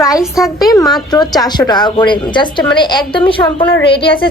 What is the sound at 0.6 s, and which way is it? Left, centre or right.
A woman's voice, centre.